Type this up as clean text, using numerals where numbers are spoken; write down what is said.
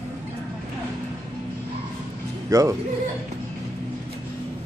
Go.